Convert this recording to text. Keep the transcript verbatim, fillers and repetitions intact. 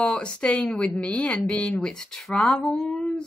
Staying with me and being with travels.